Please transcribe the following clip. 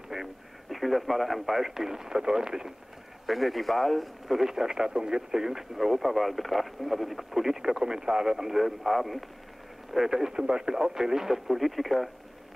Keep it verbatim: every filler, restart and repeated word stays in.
Nehmen. Ich will das mal an einem Beispiel verdeutlichen. Wenn wir die Wahlberichterstattung jetzt der jüngsten Europawahl betrachten, also die Politikerkommentare am selben Abend, äh, da ist zum Beispiel auffällig, dass Politiker